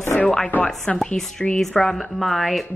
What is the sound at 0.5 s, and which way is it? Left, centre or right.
Speech, left.